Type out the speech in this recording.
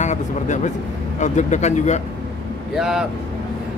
Atau seperti apa sih? Deg-degan juga? Ya.